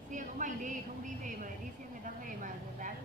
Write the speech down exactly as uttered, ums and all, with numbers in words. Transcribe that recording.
Xe của mình đi, không đi về mà lại đi xe người ta về mà đá.